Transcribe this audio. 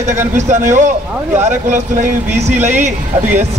అయితే కనిపిస్తానయో ఈ ఆర్య కులస్తులై, బీసీలై, అటు ఎస్సీ.